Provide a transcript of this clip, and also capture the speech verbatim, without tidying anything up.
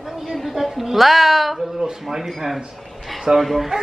You do that to me. Hello? The little smiley pants.